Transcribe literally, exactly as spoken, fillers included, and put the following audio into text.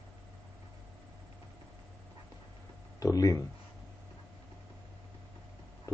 Το λιν.